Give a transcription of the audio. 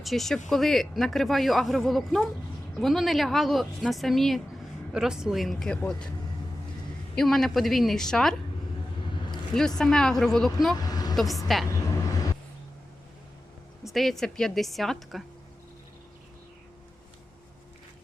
Чи щоб коли накриваю агроволокном, воно не лягало на самі рослинки. От. І у мене подвійний шар, плюс саме агроволокно товсте. Здається, 50-ка.